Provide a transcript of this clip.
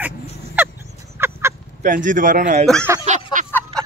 भैन जी, दोबारा ना आए जी।